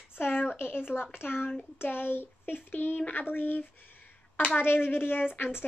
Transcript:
So it is lockdown day 15, I believe, of our daily videos, and today